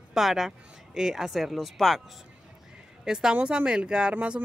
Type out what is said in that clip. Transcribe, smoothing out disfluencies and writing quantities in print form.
para hacer los pagos. Estamos a Melgar más o